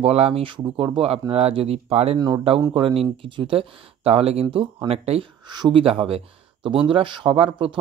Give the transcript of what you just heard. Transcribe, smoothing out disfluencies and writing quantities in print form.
বলা আমি শুরু করব। আপনারা যদি পারেন নোট ডাউন করে নিন কিছুতে, তাহলে কিন্তু অনেকটাই সুবিধা হবে। তো বন্ধুরা, সবার প্রথম।